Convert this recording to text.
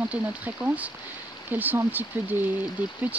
Notre fréquence, quels sont un petit peu des petits